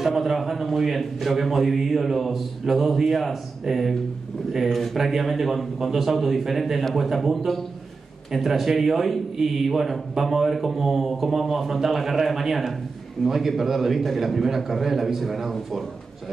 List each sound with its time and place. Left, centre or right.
0.0 s a man's voice: centre